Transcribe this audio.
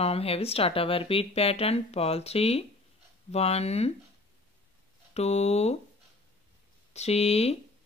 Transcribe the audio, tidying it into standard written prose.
From here we start our repeat pattern. Purl 3, 1, 2, 3.